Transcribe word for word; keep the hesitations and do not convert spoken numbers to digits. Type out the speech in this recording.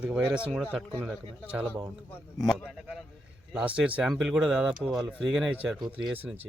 ఇది వైరస్ కూడా తట్టుకునే రకమే, చాలా బాగుంటుంది. Last year sample కూడా దాదాపు వాళ్ళు ఫ్రీగానే ఇచ్చారు two three years నుంచి.